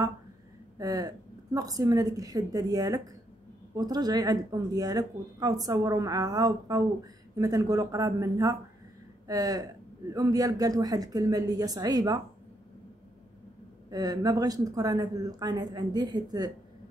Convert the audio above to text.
تنقصي من هذيك الحدة ديالك وترجعي عند الام ديالك وتبقاو تصوروا معاها وبقاو كما تنقولوا قراب منها. الام ديالك قالت واحد الكلمة اللي هي صعيبة، ما بغيتش نذكر أنا في القناة عندي حيت.